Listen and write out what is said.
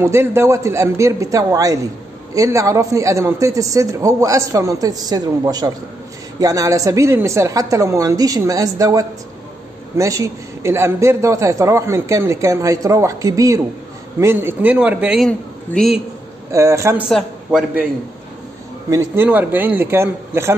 الموديل دوت الامبير بتاعه عالي. إيه اللي عرفني؟ ادي منطقة الصدر، هو أسفل منطقة الصدر مباشرة. يعني على سبيل المثال حتى لو ما عنديش المقاس دوت، ماشي، الامبير دوت هيتراوح من كام لكام؟ هيتراوح كبيرة من 42 ل 45، من 42 لكام؟ ل.